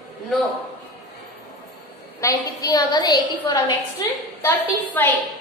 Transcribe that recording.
No. 93 ஆகாது, 84 ஆகும். Next 35.